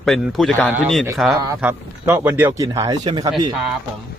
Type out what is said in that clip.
เป็นผู้จัดการที่นี่นะครับครับ ก็วันเดียวกลิ่นหายใช่ไหมครับพี่ ครับผม